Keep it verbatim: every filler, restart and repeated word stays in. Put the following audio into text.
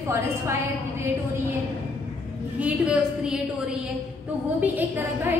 Forest fire create हो रही है, heat waves create हो रही है, तो वो भी एक तरह का।